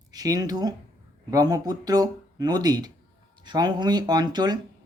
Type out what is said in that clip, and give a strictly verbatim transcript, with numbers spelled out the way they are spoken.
সিন্ধু ব্রহ্মপুত্র নদীর সমভূমি অঞ্চল।